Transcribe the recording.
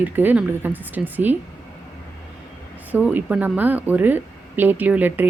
இருக்குது நம்மளுக்கு consistency. So இப்போ நம்ம ஒரு பிளேட்லேயோ இல்லை.